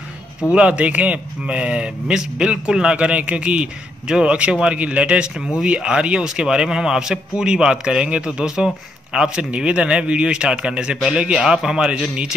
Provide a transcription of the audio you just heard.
पूरा देखें, मिस बिल्कुल ना करें, क्योंकि जो अक्षय कुमार की लेटेस्ट मूवी आ रही है उसके बारे में हम आपसे पूरी बात करेंगे। तो दोस्तों आपसे निवेदन है वीडियो स्टार्ट करने से पहले कि आप हमारे जो नीचे